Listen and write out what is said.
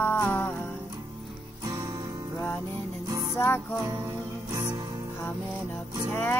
Running in circles, coming up.